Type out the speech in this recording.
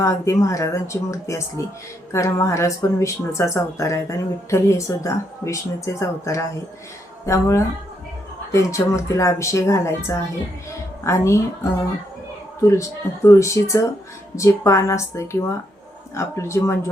अगदी महाराजांची मूर्ती असली, कारण महाराज पण विष्णूचाच अवतार आहेत आणि विठ्ठल हे सुद्धा विष्णूचेच अवतार आहेत. त्यामुळं त्यांच्या मूर्तीला अभिषेक घालायचा आहे. आणि तुळशीचं जे पान असतं किंवा आपलं जे मंजुळा.